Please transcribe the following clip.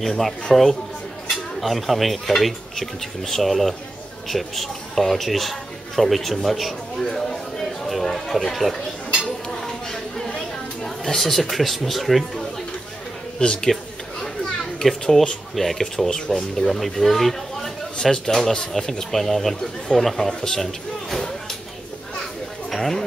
New Mac Pro. I'm having a curry, chicken tikka masala, chips, bhajis, probably too much. Curry Club. This is a Christmas drink. This is gift horse. Yeah, gift horse from the Rumney Brewery. Says Dowless, I think it's Blaenavon, 4.5%. And